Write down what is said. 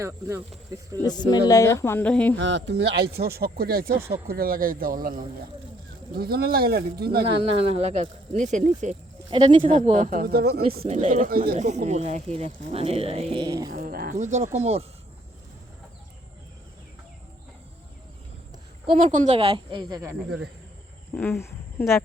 বিসমিল্লাহির রহমানির রহিম। হ্যাঁ, তুমি আইছো, শখ করে আইছো, শখ করে লাগাই দাও। আল্লাহ নলিয়া দুইজনে লাগাইলে দুই। না না না, লাগা নিচে নিচে। এটা নিচে থাকবো। তুমি ধরো। বিসমিল্লাহির এই যে কোমর। রহমানির রহিম। তুমি ধরো কোমর। কোমর কোন জায়গায়? এই জায়গায় নাই। ধরে। যাক।